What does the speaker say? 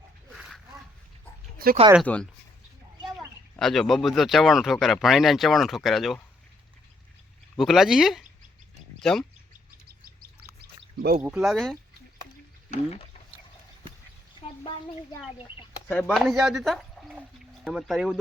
શું ખાય રહ્યો તું? આ જો બબુ તો ચવાણું ઠોકરા, ભણીને ચવાણું ઠોકરા. જો, ભૂખ લાગી છે? ચમ બહુ ભૂખ લાગે છે? સાહેબ બહાર નહીં જવા દેતા. સાહેબ બહાર નહીં જવા દેતા? એમાં તારે એવું.